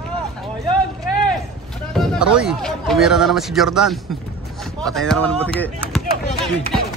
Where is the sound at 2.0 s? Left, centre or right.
Centre.